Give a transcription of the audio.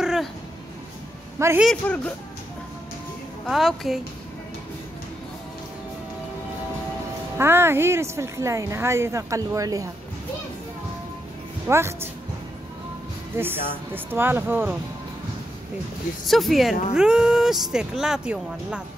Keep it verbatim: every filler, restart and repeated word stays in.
Maar hier voor... Ah, oké. Ah, hier is voor kleine. هذه تنقلبوا عليها. Wacht. Dit is, dit is twaalf euro. Sofian, rustig. Laat jongen, laat.